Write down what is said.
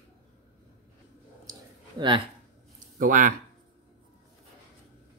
Đây, câu A.